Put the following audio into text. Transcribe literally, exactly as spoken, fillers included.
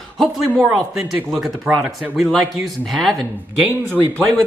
Hopefully more authentic look at the products that we like, use, and have, and games we play with.